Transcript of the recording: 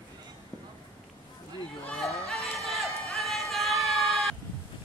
いいよ。